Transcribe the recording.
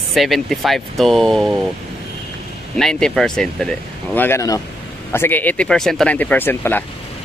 75 to 90%. Mga ganun, no? Ah, sige, 80% to 90% pala.